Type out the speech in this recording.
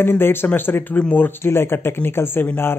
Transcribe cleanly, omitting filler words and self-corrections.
And in the 8th semester, it will be mostly like a technical seminar.